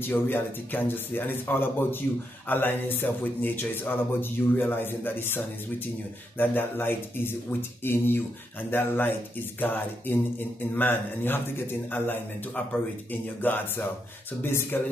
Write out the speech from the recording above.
Your reality consciously. And it's all about you aligning yourself with nature. It's all about you realizing that the sun is within you, that that light is within you, and that light is God in man. And you have to get in alignment to operate in your God self. So basically,